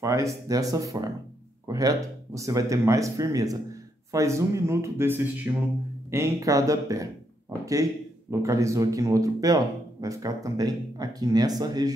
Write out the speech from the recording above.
Faz dessa forma, correto? Você vai ter mais firmeza. Faz 1 minuto desse estímulo em cada pé, ok? Localizou aqui no outro pé, ó, vai ficar também aqui nessa região.